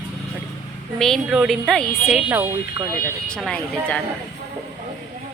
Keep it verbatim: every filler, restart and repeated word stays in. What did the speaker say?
ನೋಡಿ, ಮೇನ್ ರೋಡಿಂದ ಈ ಸೈಡ್ ನಾವು ಇಟ್ಕೊಂಡಿರೋದು. ಚೆನ್ನಾಗಿದೆ ಜಾಗ.